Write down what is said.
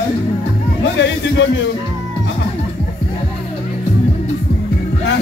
No dey eat Indomie o.